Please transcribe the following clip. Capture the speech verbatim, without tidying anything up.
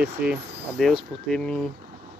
Agradecer a Deus por ter me